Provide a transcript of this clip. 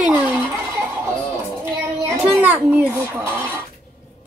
Oh. Turn that music off.